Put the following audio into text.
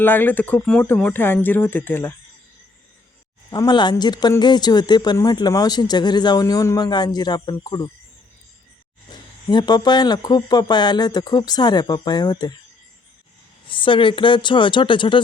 लागले ते खूप मोठे मोठे अंजीर होते त्याला. आम्हाला अंजीर पण घ्यायचे होते, पण म्हटलं मावशींच्या घरी जाऊन येऊन मग अंजीर आपण खुडू. ह्या पपायांना खूप पपाया आल्या होत्या, खूप साऱ्या पपाया होत्या. सगळीकडं छोट्या छोट्या.